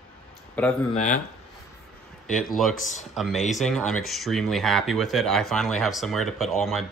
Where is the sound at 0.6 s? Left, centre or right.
Centre.